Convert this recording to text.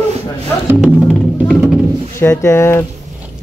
Xe che.